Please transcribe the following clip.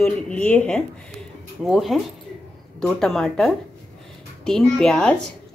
जो लिए हैं वो है 2 टमाटर, 3 प्याज।